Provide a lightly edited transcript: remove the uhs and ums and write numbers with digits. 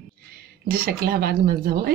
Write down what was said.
دي شكلها بعد ما اتزوقت.